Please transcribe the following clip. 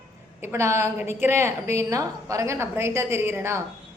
இப்போ நான் அங்கே நிற்கிறேன் அப்படின்னா பாருங்கள், நான் பிரைட்டாக தெரிகிறேனா?